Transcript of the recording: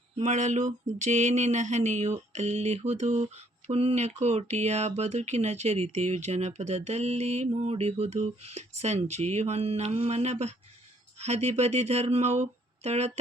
ಮಳಲು ಜೇನಿನ ಹನಿಯು ಅಲ್ಲಿಹುದು. ಪುಣ್ಯಕೋಟಿಯ ಬದುಕಿನ ಚರಿತೆಯು ಜನಪದದಲ್ಲಿ ಮೂಡಿಹುದು. ಸಂಚಿ ಹೊನ್ನಮ್ಮನ ಹದಿಬದಿ ಧರ್ಮವು.